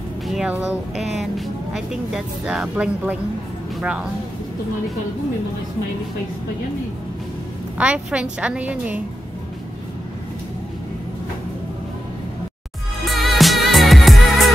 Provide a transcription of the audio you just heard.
Yellow and I think that's bling bling brown. Gusto nga ni Kalbo, may mga smiley face pa dyan eh. Ay, French ano yun eh.